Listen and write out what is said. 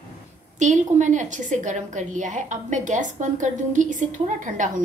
तेल को मैंने अच्छे से गर्म कर लिया है। अब मैं गैस बंद कर दूंगी, इसे थोड़ा ठंडा होने।